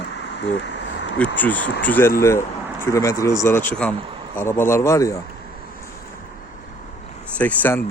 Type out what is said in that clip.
Bu 300-350 kilometre hızlara çıkan arabalar var ya. 80.